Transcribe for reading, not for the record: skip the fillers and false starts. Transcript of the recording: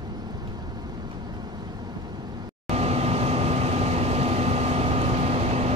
(no speech)